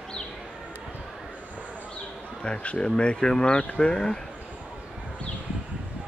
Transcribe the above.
Actually a maker mark there.